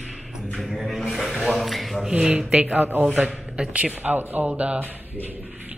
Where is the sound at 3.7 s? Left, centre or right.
Right.